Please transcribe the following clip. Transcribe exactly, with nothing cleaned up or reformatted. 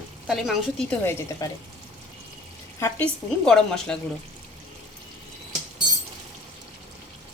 তাহলে মাংস তিতো হয়ে যেতে পারে। হাফ টিস্পুন গরম মশলা গুঁড়ো।